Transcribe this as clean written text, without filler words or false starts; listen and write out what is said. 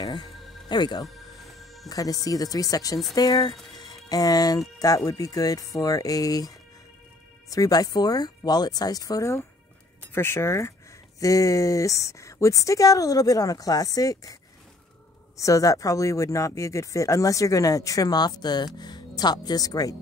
There we go. You can kind of see the three sections there, and that would be good for a 3x4 wallet-sized photo for sure. This would stick out a little bit on a classic, so that probably would not be a good fit unless you're going to trim off the top disc right.